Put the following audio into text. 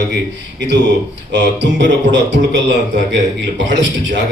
ಇದು ತುಂಬಿರೋ ಕೊಡ ತುಳುಕಲ್ಲ ಅಂದಾಗೆ ಇಲ್ಲಿ ಬಹಳಷ್ಟು ಜಾಗ.